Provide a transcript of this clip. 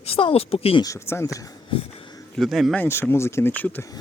Стало спокійніше в центрі. Людей менше, музики не чути.